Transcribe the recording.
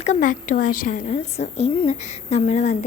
Welcome back to our channel. So ഇന്ന് നമ്മൾ.